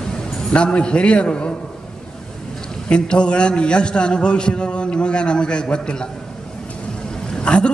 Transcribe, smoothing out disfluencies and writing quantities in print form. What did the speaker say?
ನಮ್ಮ ಹಿರಿಯರು ಇಂಥವುಗಳನ್ನು ಎಷ್ಟು ಅನುಭವಿಸಿದರು ನಿಮಗೆ ನಮಗೆ ಗೊತ್ತಿಲ್ಲ. ಆದರೂ.